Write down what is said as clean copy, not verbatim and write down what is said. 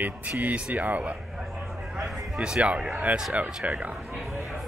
TCR 啊，TCR 嘅 SL 車架。